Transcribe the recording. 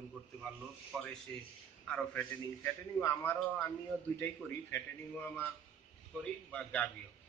করতে পারলো, পরে সে আরও ফ্যাটেনিং আমিও দুইটাই করি, ফ্যাটেনিংও আমার করি বা গাভিও।